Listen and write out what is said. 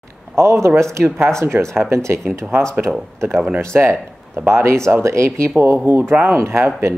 All of the rescued passengers have been taken to hospital, the governor said. The bodies of the 8 people who drowned have been